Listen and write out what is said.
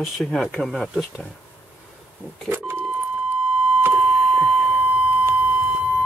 Let's see how it come out this time. Okay.